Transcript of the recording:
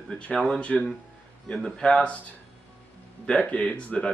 The challenge in the past decades that